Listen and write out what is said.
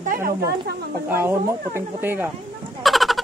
Ano mo, pag ahon mo, puting-puti ka.